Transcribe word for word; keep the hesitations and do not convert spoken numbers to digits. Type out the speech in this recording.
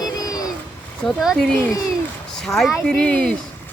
ছত্রিশ, সাঁত্রিশ।